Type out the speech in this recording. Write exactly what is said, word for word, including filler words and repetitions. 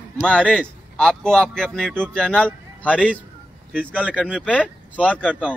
मैं हरीश आपको आपके अपने YouTube channel Harish physical academy पे स्वागत करता हूं।